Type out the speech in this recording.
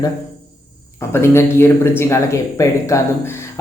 അപ്പോൾ നിങ്ങൾക്ക് ഈ ഒരു ബ്രിഡ്ജും കാലൊക്കെ എപ്പോൾ എടുക്കാമെന്നും.